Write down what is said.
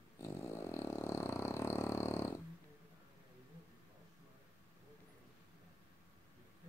(no speech)